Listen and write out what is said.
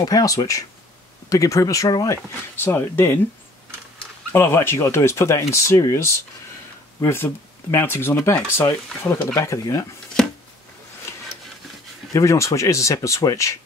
Power switch. Big improvement straight away. So then, all I've actually got to do is put that in series with the mountings on the back. So if I look at the back of the unit, the original switch is a separate switch.